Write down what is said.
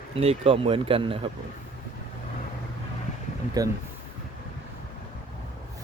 นี่ก็เหมือนกันนะครับผม เหมือนกัน